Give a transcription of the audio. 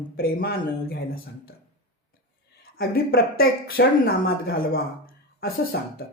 प्रेमानं घ्यायला सांगतात. अगदी प्रत्येक क्षण नामात घालवा असं सांगतात.